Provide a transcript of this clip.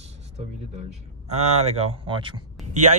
Estabilidade. Ah, legal, ótimo. E aí